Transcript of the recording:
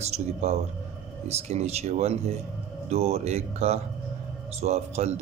To the power, इसके नीचे 1 है, 2 और 1 का ज़ुआफ़।